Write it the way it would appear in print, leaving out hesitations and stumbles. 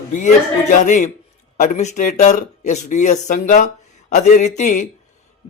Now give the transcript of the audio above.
BA Poojary, administrator, SDS ಸಂಘ. ಅದೇ ರೀತಿ.